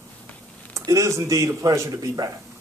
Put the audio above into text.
It is indeed a pleasure to be back.